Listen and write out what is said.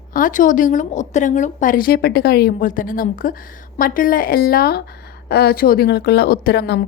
ആ ചോദ്യങ്ങളും ഉത്തരങ്ങളും പരിചയപ്പെട്ട് കഴിയുമ്പോൾ തന്നെ നമുക്ക് മറ്റുള്ള എല്ലാ ചോദ്യങ്ങൾക്കുള്ള ഉത്തരം നമുക്ക്.